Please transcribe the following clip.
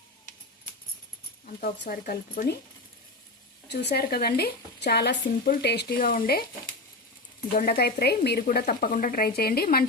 అంతా ఒకసారి కలుపుకొని చూశారు కదండి, చాలా సింపుల్ టేస్టీగా ఉండే దొండకాయ ఫ్రై. మీరు కూడా తప్పకుండా ట్రై చేయండి. మన